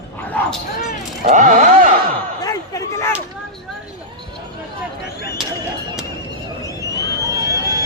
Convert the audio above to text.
ఆ.